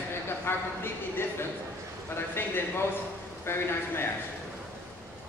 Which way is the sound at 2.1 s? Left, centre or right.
Left.